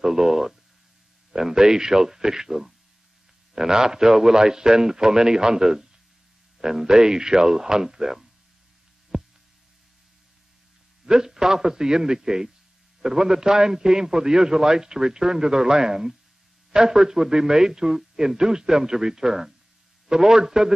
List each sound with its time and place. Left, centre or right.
0.0 s a man's voice: centre
9.1 s a sound: right
11.1 s a man's voice: right